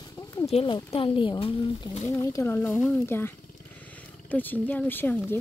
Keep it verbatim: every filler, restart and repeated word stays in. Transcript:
Chỉ là ta liều chẳng biết nói cho nó lâu hơn cha. Tôi chính ra tôi xem.